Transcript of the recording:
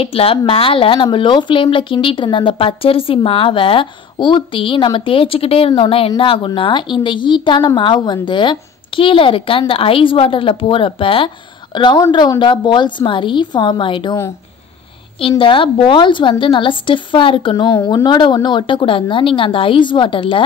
பிளேட்டில் மேலே நம்ம லோ ஃப்ளேமில் கிண்டிட்டு இருந்த அந்த பச்சரிசி மாவை ஊற்றி நம்ம தேய்ச்சிக்கிட்டே இருந்தோம்னா என்ன ஆகும்னா, இந்த ஹீட்டான மாவு வந்து கீழே இருக்க அந்த ஐஸ் வாட்டரில் போகிறப்ப ரவுண்ட் ரவுண்டாக பால்ஸ் மாதிரி ஃபார்ம் ஆகிடும். இந்த பால்ஸ் வந்து நல்லா ஸ்டிஃபாக இருக்கணும், ஒன்றோட ஒன்று ஒட்டக்கூடாதுன்னா நீங்கள் அந்த ஐஸ் வாட்டரில்.